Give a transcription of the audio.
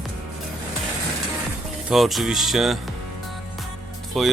To oczywiście twoje.